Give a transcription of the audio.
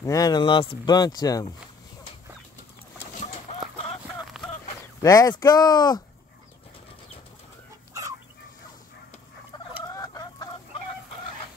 Now I done lost a bunch of them. Let's go!